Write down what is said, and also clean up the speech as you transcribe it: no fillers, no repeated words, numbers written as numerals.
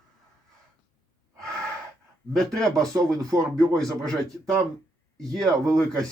Не треба Совінформбюро изображати. Там є велика.